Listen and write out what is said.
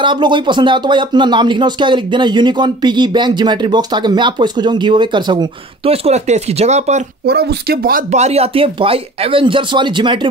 अगर आप लोगों को भी पसंद आया तो भाई अपना नाम लिखना, उसके आगे लिख देना unicorn piggy bank geometry box, ताकि मैं आपको इसको जो गिव अवे कर सकूं। तो इसको रखते हैं इसकी जगह पर। और अब उसके बाद बारी आती है भाई एवेंजर्स वाली ज्योमेट्री।